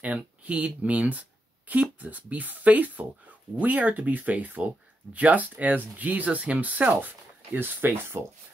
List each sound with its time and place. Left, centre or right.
0.4 s speech: right